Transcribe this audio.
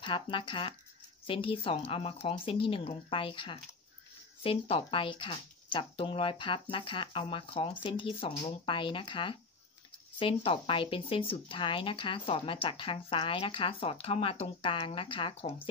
พับนะคะ เส้นที่2เอามาคล้องเส้นที่1ลงไปค่ะ เส้นต่อไปค่ะ จับตรงรอยพับนะคะ เอามาคล้องเส้นที่2ลงไปนะคะ เส้นต่อไปเป็นเส้นสุดท้ายนะคะ สอดมาจากทางซ้ายนะคะ สอดเข้ามาตรงกลางนะคะของ